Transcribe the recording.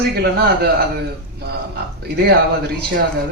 இல்லைன்னா அது இதே ஆகாது, ரீச்சே ஆகாது.